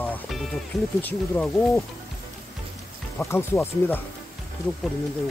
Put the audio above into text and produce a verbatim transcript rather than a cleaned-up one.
우리 저 필리핀 친구들하고 바캉스 왔습니다. 토종벌 있는데.